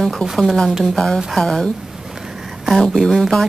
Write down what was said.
Call from the London Borough of Harrow. We were invited.